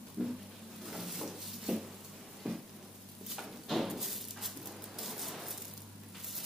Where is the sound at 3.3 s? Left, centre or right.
Centre.